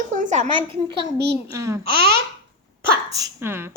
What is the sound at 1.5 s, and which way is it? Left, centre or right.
Speech, centre.